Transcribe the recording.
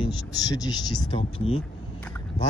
30 stopni.